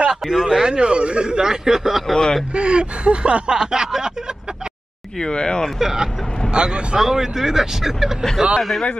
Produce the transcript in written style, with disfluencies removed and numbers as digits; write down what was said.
You know, like, Daniel. This is Daniel. What? You, hell no. I go How are we doing that shit? Oh, payback's a